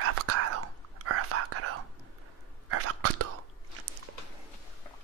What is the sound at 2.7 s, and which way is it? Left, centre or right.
Whispering, right.